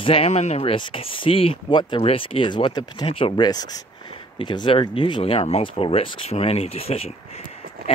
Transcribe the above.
Examine the risk, see what the risk is, what the potential risks, because there usually are multiple risks from any decision.